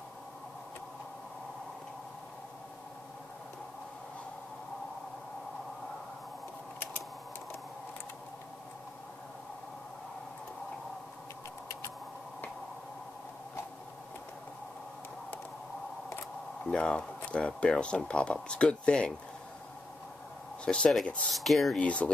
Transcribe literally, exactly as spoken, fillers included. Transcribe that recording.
No, the barrels doesn't pop up. It's a good thing. As I said, I get scared easily.